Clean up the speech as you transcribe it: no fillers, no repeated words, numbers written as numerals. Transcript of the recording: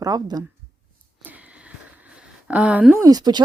Правда? Ну і спочатку.